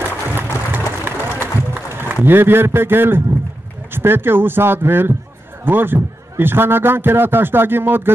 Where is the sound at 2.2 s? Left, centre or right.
Right.